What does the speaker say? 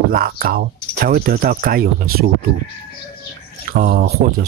拉高，才会得到该有的速度，或者。